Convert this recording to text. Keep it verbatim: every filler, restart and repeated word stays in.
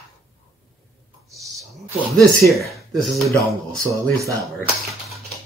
Well, this here, this is a dongle, so at least that works.